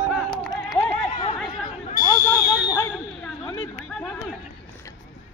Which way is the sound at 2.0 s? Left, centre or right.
Centre.